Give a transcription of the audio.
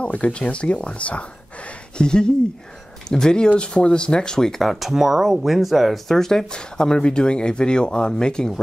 A good chance to get one. So, hee. Videos for this next week. Tomorrow, Wednesday, Thursday, I'm going to be doing a video on making